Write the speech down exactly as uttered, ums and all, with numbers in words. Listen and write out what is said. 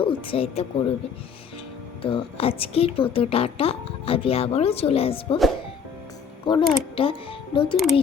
উৎসাহিত করবে। তো আজকের মতো টাটা, আমি আবারও চলে আসবো কোনো একটা নতুন।